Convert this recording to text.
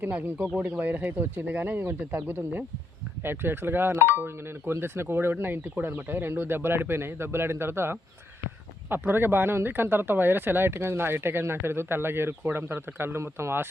నాకు ఇంకో కోడికి వైరస్ అయితే వచ్చింది, కానీ కొంచెం తగ్గుతుంది. యాక్చువల్గా నాకు ఇంక నేను కొని తెచ్చిన కోడి ఒకటి, నా ఇంటికి కూడా అనమాట. రెండు దెబ్బలాడిపోయినాయి. దెబ్బలాడిన తర్వాత అప్పటివరకే బాగానే ఉంది, కానీ తర్వాత వైరస్ ఎలా అటాక్ అయింది నాకు తెలియదు. తెల్లగా ఎరుక్కోవడం, తర్వాత కళ్ళు మొత్తం.